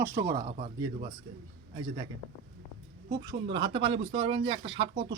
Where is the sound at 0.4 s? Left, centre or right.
Centre.